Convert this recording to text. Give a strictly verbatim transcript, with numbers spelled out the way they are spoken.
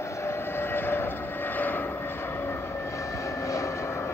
(no speech)